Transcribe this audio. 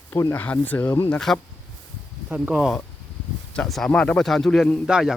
พ่นอาหารเสริมนะครับ ท่านก็ จะสามารถรับประทานทุเรียนได้อย่าง